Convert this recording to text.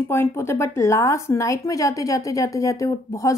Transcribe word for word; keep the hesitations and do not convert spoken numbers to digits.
Point पर होता है, but last night में जाते जाते जाते जाते वो बहुत।